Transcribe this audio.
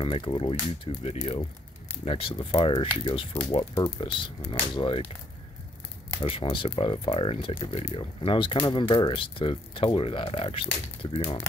Make a little YouTube video next to the fire. She goes, for what purpose? And I was like, I just want to sit by the fire and take a video. And I was kind of embarrassed to tell her that, actually, to be honest.